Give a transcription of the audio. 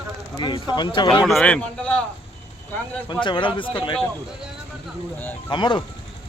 కొంచెం తమ్ముడు నవీన్. మండల కాంగ్రెస్ కొంచెం వెడల్పు తీసుకోరు లైట్ తమ్ముడు.